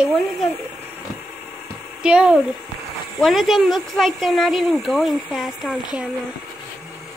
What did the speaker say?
One of them, dude, one of them looks like they're not even going fast on camera.